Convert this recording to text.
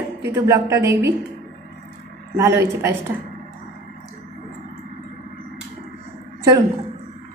তুই তো ব্লগটা দেখবি, ভালো হয়েছে পায়েসটা। চলুন।